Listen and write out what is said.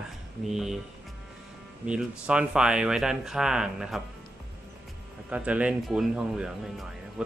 มีซ่อนไฟไว้ด้านข้างนะครับ แล้วก็จะเล่นกุ้นทองเหลืองหน่อยๆนะ